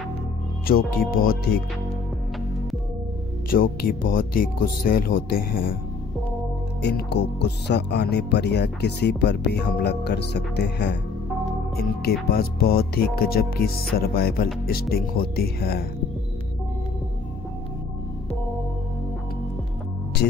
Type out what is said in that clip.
जो कि बहुत ही गुस्सैल होते हैं। इनको गुस्सा आने पर या किसी पर भी हमला कर सकते हैं। इनके पास बहुत ही गजब की सर्वाइवल इंस्टिंक्ट होती है।